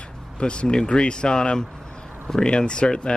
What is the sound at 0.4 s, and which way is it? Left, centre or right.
A man's voice, left.